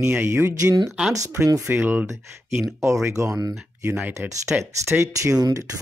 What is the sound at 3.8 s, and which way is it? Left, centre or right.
Speech, right.